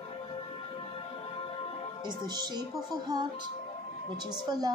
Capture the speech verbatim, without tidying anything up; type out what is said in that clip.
Is the shape of a heart, which is for love.